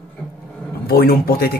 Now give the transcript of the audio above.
Voi non potete.